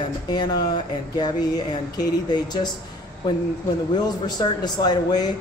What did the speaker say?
And Anna and Gabby and Katie, they just, when the wheels were starting to slide away,